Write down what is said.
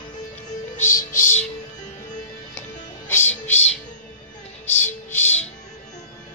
Shh, shh. Shh, shh. Shh, shh.